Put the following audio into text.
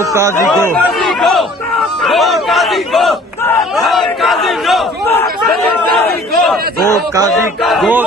Qazi go. Go Qazi go. Go Qazi no. Go Qazi go. Go Qazi go.